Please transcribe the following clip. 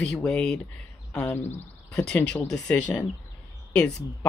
v. Wade potential decision is